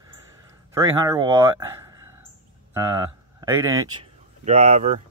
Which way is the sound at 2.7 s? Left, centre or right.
Centre.